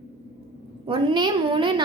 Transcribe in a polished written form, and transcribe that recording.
1 3.